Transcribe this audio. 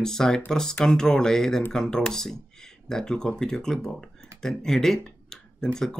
Inside, press Ctrl A, then Ctrl C. That will copy to your clipboard. Then edit, then click.